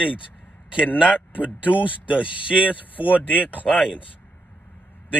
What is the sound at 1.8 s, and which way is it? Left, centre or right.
Speech, right.